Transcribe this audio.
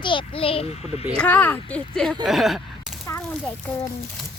เจ็บเลย คุณเดอะเบส ค่ะเกเจ็บ ตั้งมันใหญ่เกิน